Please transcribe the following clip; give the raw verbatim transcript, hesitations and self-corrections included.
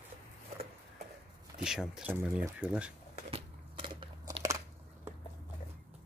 Diş antrenmanı yapıyorlar.